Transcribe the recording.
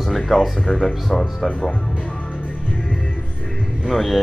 Развлекался, когда писал этот альбом. Ну, я.